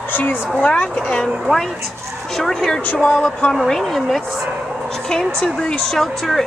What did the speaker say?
She's black and white, short-haired Chihuahua Pomeranian mix. She came to the shelter.